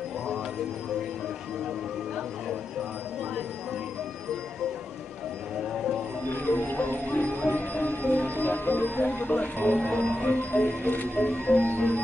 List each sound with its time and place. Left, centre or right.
6.3 s music: left
10.2 s speech: left